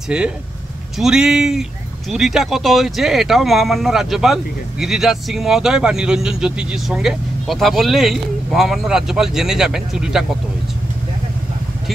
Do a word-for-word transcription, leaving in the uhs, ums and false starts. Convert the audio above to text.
চুরি চুরিটা কত হয়েছে এটাও মহামান্য রাজ্যপাল গিরিরাজ সিং মহোদয় বা নিরঞ্জন জ্যোতিজির সঙ্গে কথা বললেই মহামান্য রাজ্যপাল জেনে যাবেন চুরিটা কত হয়েছে। ঠিক।